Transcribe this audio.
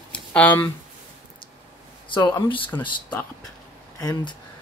So I'm just gonna stop and